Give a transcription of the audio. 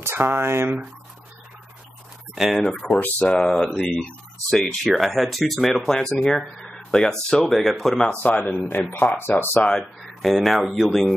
Thyme, and of course the sage here. I had two tomato plants in here. They got so big I put them outside in pots outside, and now yielding.